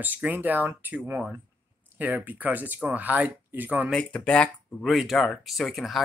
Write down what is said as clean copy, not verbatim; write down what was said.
Screen down to 1 here because it's going to hide, it's going to make the back really dark so it can hide.